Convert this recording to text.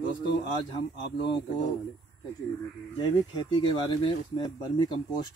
दोस्तों, आज हम आप लोगों को जैविक खेती के बारे में, उसमें वर्मी कंपोस्ट।